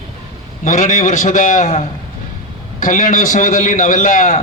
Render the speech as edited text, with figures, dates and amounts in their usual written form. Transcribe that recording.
ಮೂರನೇ ವರ್ಷದ ಕಲ್ಯಾಣೋತ್ಸವದಲ್ಲಿ ನಾವೆಲ್ಲ.